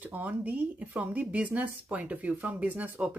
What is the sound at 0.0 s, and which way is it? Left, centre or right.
Speech, right.